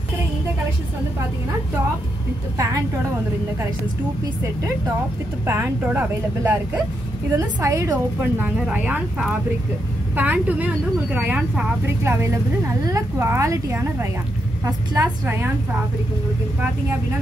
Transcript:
இந்த கலெக்ஷன்ஸ் வந்து பார்த்தீங்கன்னா டாப் வித் பேண்ட்டோட வந்துடும். இந்த collections 2 piece set top with பேண்ட்டோட அவைலபிளாக இருக்குது. இது வந்து சைடு ஓப்பன் தாங்க, ரயான் ஃபேப்ரிக். பேண்ட்டுமே வந்து உங்களுக்கு ரயான் ஃபேப்ரிக்கில் அவைலபிள். நல்ல குவாலிட்டியான rayon, first class rayon fabric. உங்களுக்கு இது பார்த்தீங்க அப்படின்னா.